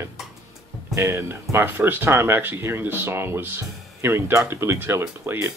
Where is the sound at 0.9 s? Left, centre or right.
Right.